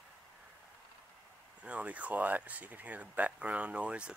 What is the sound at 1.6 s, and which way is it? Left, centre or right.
Speech, right.